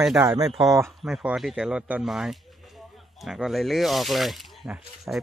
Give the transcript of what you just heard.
ไม่ได้ไม่พอที่จะรดต้นไม้ นะก็เลยรื้อออกเลยนะใช้